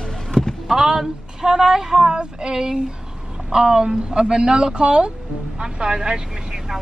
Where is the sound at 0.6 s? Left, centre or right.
Centre.